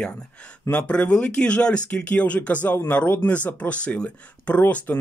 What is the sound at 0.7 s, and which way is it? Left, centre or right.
Speech, left.